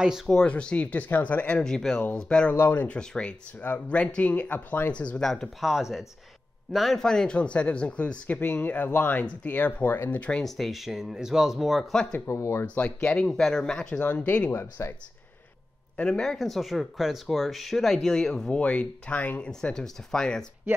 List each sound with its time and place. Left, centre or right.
0.3 s speech: centre
1.6 s speech: centre
2.5 s speech: left
3.0 s speech: centre; by 4.9 s left
4.9 s speech: left
5.2 s speech: centre
7.1 s speech: centre; by 10.2 s left
10.4 s speech: centre
11.9 s speech: centre
12.3 s speech: left
12.6 s speech: left
14.0 s speech: left
14.5 s speech: left
16.0 s speech: centre